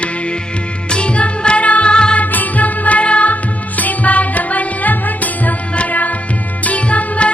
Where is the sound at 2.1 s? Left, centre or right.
Left.